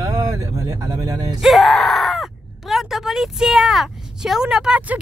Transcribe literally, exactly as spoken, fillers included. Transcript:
Alla milanese. Ah! Pronto polizia! C'è uno pazzo.